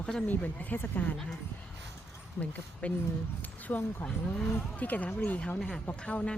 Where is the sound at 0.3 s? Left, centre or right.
Left.